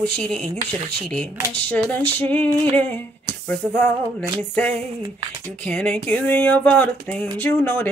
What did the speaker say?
Was cheating and you should have cheated. I should have cheated. First of all, let me say, you can't accuse me of all the things you know that.